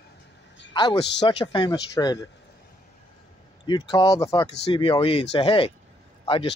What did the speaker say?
I was such a famous trader. You'd call the fucking CBOE and say, hey, I just